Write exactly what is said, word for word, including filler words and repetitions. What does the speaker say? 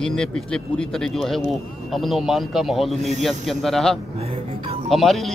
महीने पिछले पूरी तरह जो है वो अमन अमान का माहौल उन एरियाज के अंदर रहा। हमारे लिए।